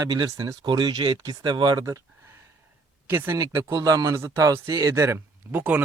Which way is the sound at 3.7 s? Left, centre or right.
Right.